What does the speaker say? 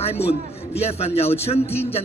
門呢一份由春天印。